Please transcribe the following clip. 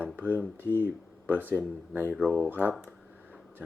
เพิ่มที่เปอร์เซ็นต์ใน row ครับ